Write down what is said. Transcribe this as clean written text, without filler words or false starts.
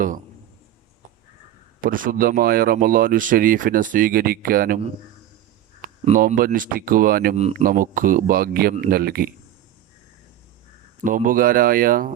പരിശുദ്ധമായ റമളാനു ശരീഫിനെ സ്വീകരിക്കാനും നോമ്പനുഷ്ഠിക്കുവാനും നമുക്ക് ഭാഗ്യം നൽകി. നോമ്പുകാരായ